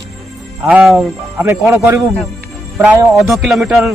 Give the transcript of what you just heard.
ଆଉ ଆମେ କ'ଣ କରିବୁ? ପ୍ରାୟ ଅଧ କିଲୋମିଟର।